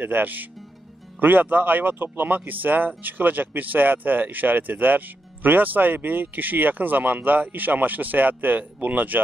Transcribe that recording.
eder. Rüyada ayva toplamak ise çıkılacak bir seyahate işaret eder. Rüya sahibi kişi yakın zamanda iş amaçlı seyahatte bulunacağı.